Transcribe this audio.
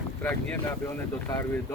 Pragniemy, aby one dotarły do